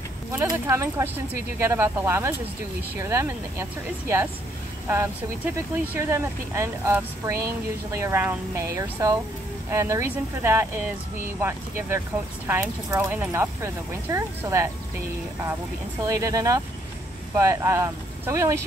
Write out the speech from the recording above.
One of the common questions we do get about the llamas is, do we shear them? And the answer is yes. So we typically shear them at the end of spring, usually around May or so. And the reason for that is we want to give their coats time to grow in enough for the winter so that they will be insulated enough. But so we only shear